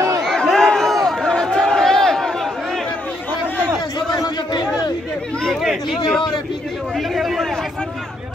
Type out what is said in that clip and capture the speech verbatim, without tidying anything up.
ठीक है।